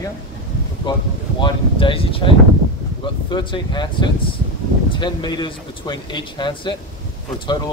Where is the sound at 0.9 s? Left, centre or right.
Centre.